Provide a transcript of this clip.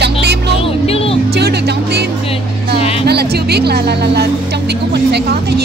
Chọn team luôn. Chưa luôn. Chưa được chọn team. Nên là chưa biết là trong team của mình sẽ có cái gì.